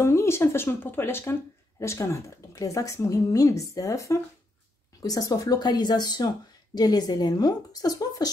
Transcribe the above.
نيشان فاش من poteau علاش كنهضر. Donc les axes مهمين بزاف، que ça soit في localisation ديال les éléments، que ça soit فاش.